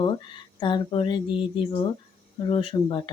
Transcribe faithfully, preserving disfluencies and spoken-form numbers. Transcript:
তারপরে দিয়ে দিব রসুন বাটা।